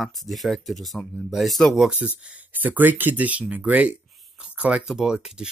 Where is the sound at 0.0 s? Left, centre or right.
Centre.